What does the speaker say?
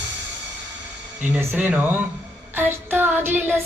ನಿನ್ನ ಹೆಸರೇನು? ಅರ್ಥ ಆಗ್ಲಿಲ್ಲ.